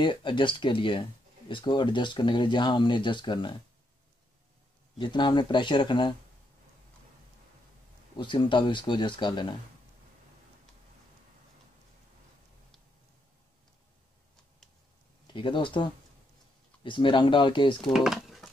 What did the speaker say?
ये एडजस्ट के लिए है, इसको एडजस्ट करने के लिए जहाँ हमने एडजस्ट करना है, जितना हमने प्रेशर रखना है उसके मुताबिक इसको एडजस्ट कर लेना है। ठीक है दोस्तों, इसमें रंग डाल के इसको।